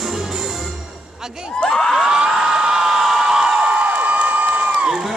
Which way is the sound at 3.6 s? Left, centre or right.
Right.